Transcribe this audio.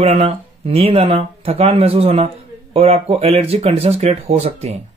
घबराना, नींद आना, थकान महसूस होना और आपको allergic conditions create हो सकती हैं।